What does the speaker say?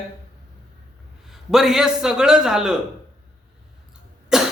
बरं, हे सगळं झालं.